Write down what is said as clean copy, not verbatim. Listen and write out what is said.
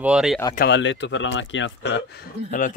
Lavori a cavalletto per la macchina.